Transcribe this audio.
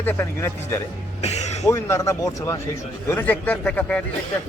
HDP'nin yöneticileri oyunlarına borç olan şey şudur. Dönecekler PKK'ya diyecekler.